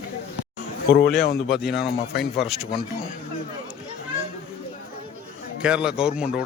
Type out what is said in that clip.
ஒரு வழியாக வந்து பார்த்தீங்கன்னா நம்ம ஃபைன் ஃபாரஸ்ட்டுக்கு வந்துட்டோம். கேரளா கவர்மெண்டோட.